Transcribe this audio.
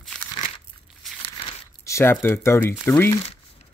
Chapter 33.